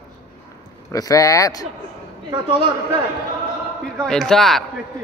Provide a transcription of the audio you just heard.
Rüfət. Rüfət olar, Rüfət. Eldar.